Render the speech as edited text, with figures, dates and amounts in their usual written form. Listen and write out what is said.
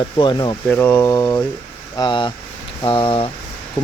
Po ano, pero.